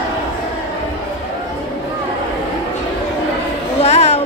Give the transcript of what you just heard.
Wow!